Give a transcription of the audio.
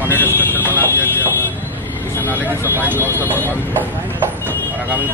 Structure बना दिया गया था, जिससे नाले की सफाई व्यवस्था प्रभावित हो रही थी और आगामी।